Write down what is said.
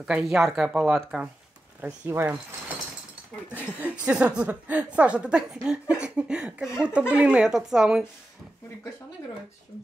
Какая яркая палатка. Красивая. Все сразу. Саша, ты так, как будто, блин, этот самый. Косян играет.